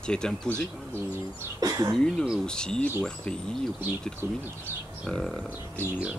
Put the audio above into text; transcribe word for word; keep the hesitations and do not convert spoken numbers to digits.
Qui a été imposée aux, aux communes, aux C I V, aux R P I, aux communautés de communes. Euh, et,